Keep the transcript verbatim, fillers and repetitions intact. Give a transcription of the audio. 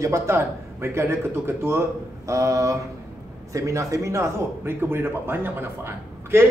Jabatan, mereka ada ketua-ketua uh, seminar-seminar, so mereka boleh dapat banyak manfaat. Okey.